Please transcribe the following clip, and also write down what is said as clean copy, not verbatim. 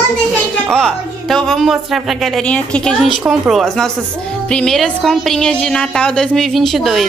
Ó, então vamos mostrar pra galerinha o que que a gente comprou. As nossas primeiras comprinhas de Natal 2022.